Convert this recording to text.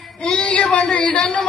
ಹೀಗೆ ಬಂದು ಇದನ್ನು.